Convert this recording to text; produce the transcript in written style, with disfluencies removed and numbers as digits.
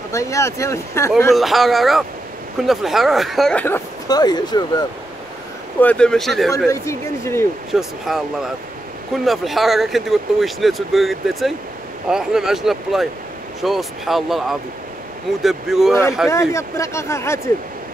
ضيعت. ومن الحرارة كنا في الحرارة، حنا في الطايه. شوف هذا، وهذا ماشي لعبه. البيتين كنجريو. شوف سبحان الله العظيم، كنا في الحرارة كنديروا الطويشنات والبريدتين، ها حنا مع جنا بلايا. شوف سبحان الله العظيم، مدبرها حكيم. الطريق اخا حاتم.